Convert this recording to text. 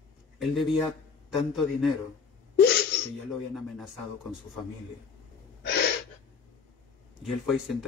Él debía tanto dinero que ya lo habían amenazado con su familia. Y él fue y se